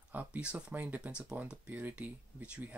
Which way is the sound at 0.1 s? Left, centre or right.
Right.